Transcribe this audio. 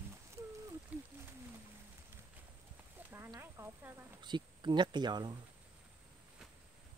Bà nãy cột sao ta? Siết ngắt cái giò luôn.